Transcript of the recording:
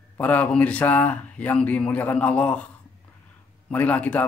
Para pemirsa yang dimuliakan Allah, marilah kita